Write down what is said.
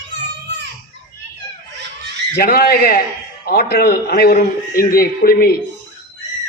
ஜனநாயக ஆற்றல் அனைவரும் இங்கே குழுமி.